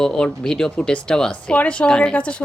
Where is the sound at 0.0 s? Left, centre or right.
Centre.